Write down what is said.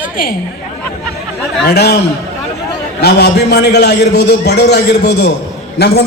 ಐತೆ. ಮೇಡಮ್, ನಾವು ಅಭಿಮಾನಿಗಳಾಗಿರ್ಬೋದು, ಬಡವರಾಗಿರ್ಬೋದು, ನಮ್ಗೊಂದು.